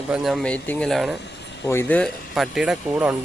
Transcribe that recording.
ഇപ്പം ഞാൻ വെയിറ്റിങ്ങിലാണ്. ഓ, ഇത് പട്ടിയുടെ കൂടെ.